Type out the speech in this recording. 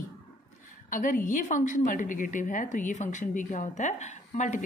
अगर ये function multiplicative है तो ये फंक्शन भी क्या होता है, मल्टीप्लिकेटिव।